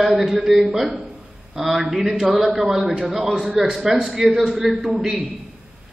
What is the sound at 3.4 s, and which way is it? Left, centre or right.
Speech, centre.